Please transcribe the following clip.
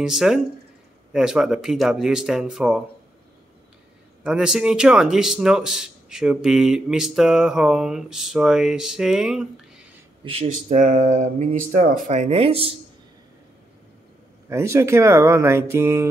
Vincent. That's what the PW stand for. Now the signature on these notes should be Mr. Hong Sooi Seng, which is the Minister of Finance. And this one came out around 19.